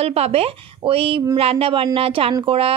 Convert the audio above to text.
পাবে, ওই রান্না বান্না, চান করা।